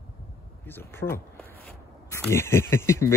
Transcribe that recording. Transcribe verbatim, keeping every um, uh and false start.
He's a pro. Yeah.